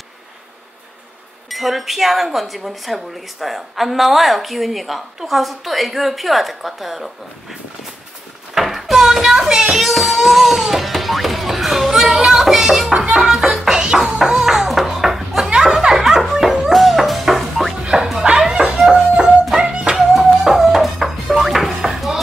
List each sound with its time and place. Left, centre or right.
1.5 s speech: centre
8.5 s a sound: centre
9.8 s music: centre
13.7 s a sound: right; by 15.5 s centre
15.5 s chuckle: centre
15.9 s music: centre
18.5 s music: right
19.5 s a sound: right
20.1 s music: centre